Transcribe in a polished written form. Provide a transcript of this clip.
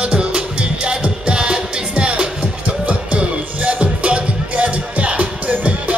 Я пісня, що.